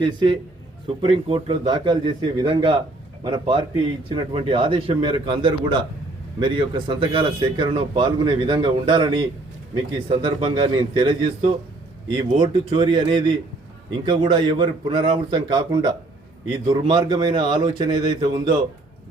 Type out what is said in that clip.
చేసి సుప్రీంకోర్టులో దాఖలు చేసే విధంగా మన పార్టీ ఇచ్చినటువంటి ఆదేశం మేరకు అందరూ కూడా మరి యొక్క సంతకాల సేకరణలో పాల్గొనే విధంగా ఉండాలని మీకు ఈ సందర్భంగా నేను తెలియజేస్తూ, ఈ ఓటు చోరీ అనేది ఇంకా కూడా ఎవరు పునరావృతం కాకుండా ఈ దుర్మార్గమైన ఆలోచన ఏదైతే ఉందో.